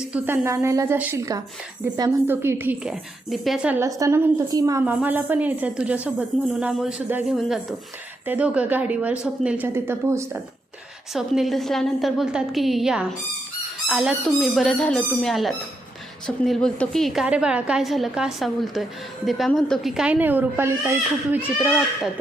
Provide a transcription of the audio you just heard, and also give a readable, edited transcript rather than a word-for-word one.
तू त्यांना आणायला जाशील का? दिप्या म्हणतो की ठीक आहे. दिप्या चालला असताना म्हणतो की मामा, मला पण यायचं आहे तुझ्यासोबत, म्हणून अमोलसुद्धा घेऊन जातो. ते दोघं गाडीवर स्वप्नीलच्या तिथं पोहोचतात. स्वप्नील दिसल्यानंतर बोलतात की या, आलात तुम्ही, बरं झालं तुम्ही आलात. स्वप्नील बोलतो की का रे बाळा, काय झालं, का असा बोलतोय? दिप्या म्हणतो की काय नाही हो, रुपाली ताई खूप विचित्र वागतात.